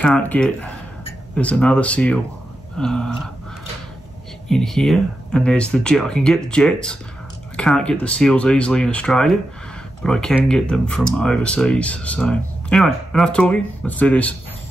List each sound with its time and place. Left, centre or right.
0.0 s speech: centre
4.5 s speech: centre